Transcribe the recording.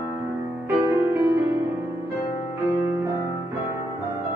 (no speech)